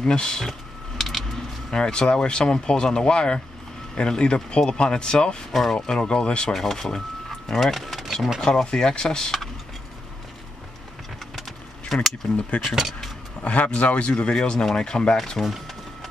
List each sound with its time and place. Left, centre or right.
0.0 s speech: centre
0.5 s a sound: centre
1.7 s speech: centre
5.5 s speech: centre
6.5 s speech: centre
8.6 s speech: centre
11.9 s speech: centre
13.4 s speech: left; by 15.5 s centre